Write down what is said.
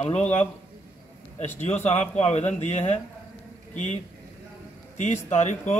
हम लोग अब एसडीओ साहब को आवेदन दिए हैं कि 30 तारीख को।